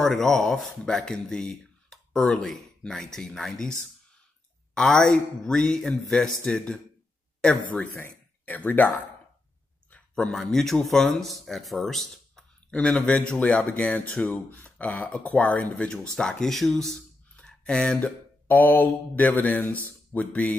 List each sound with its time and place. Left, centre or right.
0.0 s speech: centre
4.7 s speech: centre
8.5 s mantra: left
9.8 s speech: centre
12.7 s speech: centre
17.4 s a sound: centre
18.5 s mantra: left